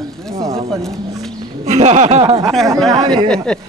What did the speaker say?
Eso es pariente.